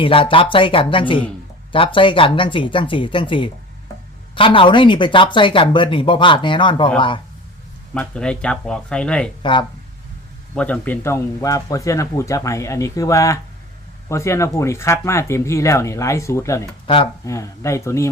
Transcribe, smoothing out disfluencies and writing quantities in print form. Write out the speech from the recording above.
นี่ละจับใส่กันจังสี่ จับใส่กันจังสี่จังสี่จังสี่คันเอาในนี่ไปจับใส่กันเบิดนี่บ่พลาดแน่นอนเพราะว่า มักจะได้จับออกใส่เลย ครับ บ่จำเป็นต้องว่าพอเซียนผู้จับให้อันนี้คือว่าพอเซียนผู้นี่คัดมาเต็มที่แล้วนี่หลายสูตรแล้วนี่ ครับ ได้ตัวนี้